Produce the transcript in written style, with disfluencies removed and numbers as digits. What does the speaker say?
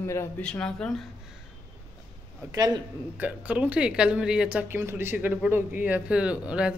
मेरा पीसना करण। कल करूँ थी, कल मेरी ये चाकी में थोड़ी सी गड़बड़ हो गई है, फिर रात।